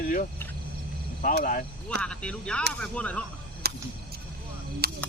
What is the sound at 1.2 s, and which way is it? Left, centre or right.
Speech, left.